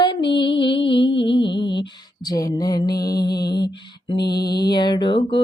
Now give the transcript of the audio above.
జననీ నీ అడుగు.